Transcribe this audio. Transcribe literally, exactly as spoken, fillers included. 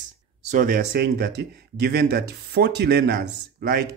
So they are saying that given that forty learners like.